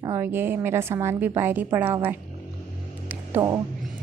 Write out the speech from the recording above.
और ये मेरा सामान भी बाहर ही पड़ा हुआ है। तो।